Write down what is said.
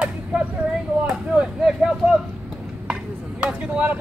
If you cut their angle off, do it. Nick, help up. You guys get the line up.